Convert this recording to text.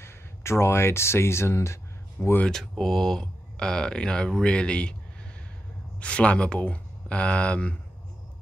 Dried, seasoned wood, or you know, really flammable.